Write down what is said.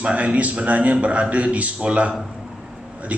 Ismail ini sebenarnya berada di sekolah di